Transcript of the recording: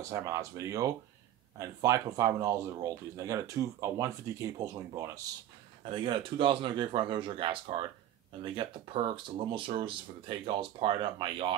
I said in my last video, and $5.5 million in royalties. And they get a 150K post-winning bonus. And they get a $2,000 Grey for Thursday gas card. And they get the perks, the limo services for the takeouts, part up my yacht.